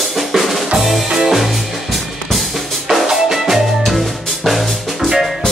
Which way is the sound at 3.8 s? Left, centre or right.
Centre.